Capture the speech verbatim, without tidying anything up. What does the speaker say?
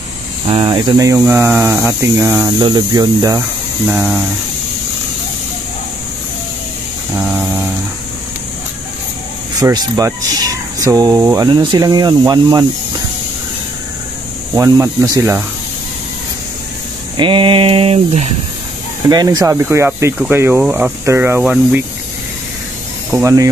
Uh, ito na yung uh, ating uh, Lolo Bionda na uh, first batch. So ano na sila ngayon? One month. One month na sila. And kagaya ng sabi ko, i-update ko kayo after uh, one week kung ano yung